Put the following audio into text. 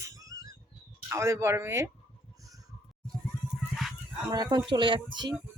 আমাদের বড় মেয়ে। আমরা এখন চলে যাচ্ছি।